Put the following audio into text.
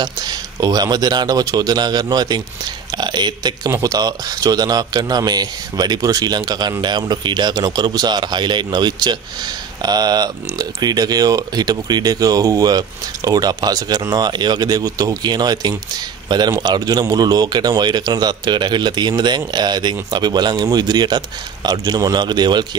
ඔහු හැම දෙනාටම චෝදනා කරනවා. ඉතින් ඒත් එක්කම ඔහු තව චෝදනාවක් කරනවා මේ වැඩිපුර ශ්‍රී ලංකා කණ්ඩායමට ක්‍රීඩා නොකරපු සහ අර හයිලයිට් නොවිච්ච ක්‍රීඩකයෝ හිටපු ක්‍රීඩකයෝ ඔහුට අපහාස කරනවා. ඒ වගේ දේකුත් ඔහු කියනවා. ඉතින් මම හිතන්නේ අර්ජුන මුළු ලෝකෙටම වෛර කරන තත්ත්වයකට ඇවිල්ලා තියෙන දැන්. ඉතින් අපි බලන් ඉමු ඉදිරියටත් අර්ජුන මොන වගේ දේවල්.